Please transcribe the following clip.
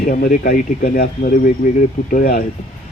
देशामध्ये काही ठिकाणी असणारे वेगवेगळे पुतळे आहेत.